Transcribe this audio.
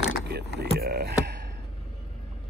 Get the